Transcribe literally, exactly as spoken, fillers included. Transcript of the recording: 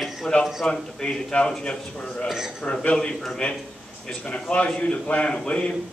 Put up front to pay the townships for, uh, for a building permit. It's gonna cause you to plan a way